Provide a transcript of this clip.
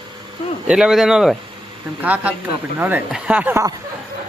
એટલા બધા ન લેવાય. તમે ખા ખા કરો પછી નડે.